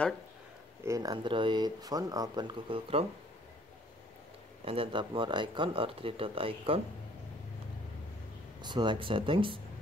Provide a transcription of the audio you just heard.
In Android phone, open Google Chrome and then tap more icon or three dot icon, select settings.